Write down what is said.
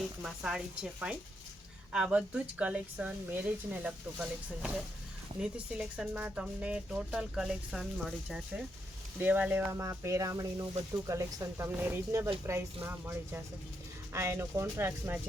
સિલ્કમાં સાડી છે ફાઇન. આ બધું જ કલેક્શન મેરેજને લગતું કલેક્શન છે. નિધિ સિલેક્શનમાં તમને ટોટલ કલેક્શન મળી જશે. દેવા લેવામાં, પેરામણીનું બધું કલેક્શન તમને રિઝનેબલ પ્રાઇસમાં મળી જશે. આ એનો કોન્ટ્રાક્ટમાં.